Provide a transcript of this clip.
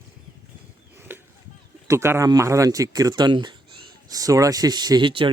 तुकाराम महाराजांचे कीर्तन 1646.